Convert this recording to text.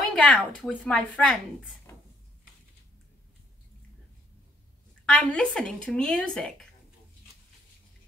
Going out with my friends. I'm listening to music.